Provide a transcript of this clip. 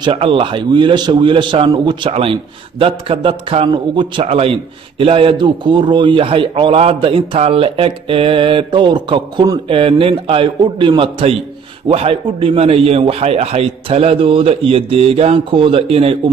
Jecellahay wiilasha, wiilashaanu ugu jeclayn, dadka dadkaanu ugu jeclayn. Ilaahay hadduu kuu roon yahay, colaadda intaa la eg ee dhowrka kun ee nin ay u dhimatay, waxay u dhimanayeen waxay ahayd taladooda iyo deegaankooda inay u.